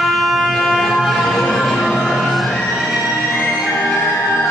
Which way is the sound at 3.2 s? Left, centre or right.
Left.